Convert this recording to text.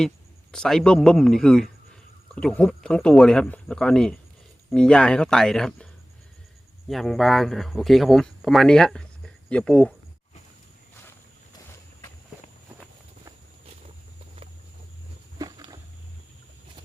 ไซส์เบิ่มเบิ่มนี่คือ เขาจะฮุบทั้งตัวเลยครับ แล้วก็นี่ มีหญ้าให้เขาไต่นะครับ หญ้าบางๆอ่ะโอเคครับผม ประมาณนี้ฮะเหยื่อปู